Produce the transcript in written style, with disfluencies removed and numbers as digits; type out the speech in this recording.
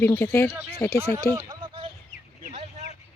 বিম ক্ষেতের সাইডে সাইডে।